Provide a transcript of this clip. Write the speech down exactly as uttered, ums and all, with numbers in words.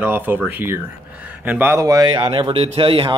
Off over here. And by the way, I never did tell you how